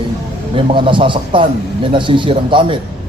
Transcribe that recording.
May mga nasasaktan, may nasisirang gamit.